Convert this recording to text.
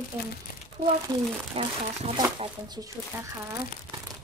เป็นพวกนี้นะคะเขาแบ่งออกเป็นชุดๆนะคะ